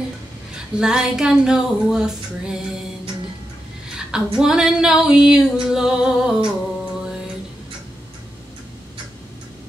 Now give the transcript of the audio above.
Like I know a friend. I want to know you, Lord.